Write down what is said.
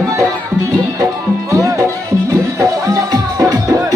(no speech)